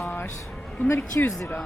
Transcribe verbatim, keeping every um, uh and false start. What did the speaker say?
Bunlar iki yüz lira.